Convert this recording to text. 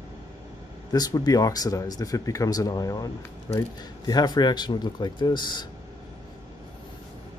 This would be oxidized if it becomes an ion, right? The half reaction would look like this.